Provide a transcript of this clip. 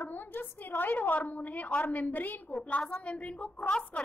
जो steroid hormone है और मेम्ब्रेन को, प्लाज्मा मेम्ब्रेन को क्रॉस कर।